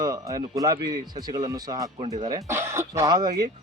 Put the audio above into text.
ಏನು ಗುಲಾಬಿ ಸಸಿಗಳನ್ನು ಸಹ ಹಾಕ್ಕೊಂಡಿದ್ದಾರೆ. ಸೊ ಹಾಗಾಗಿ.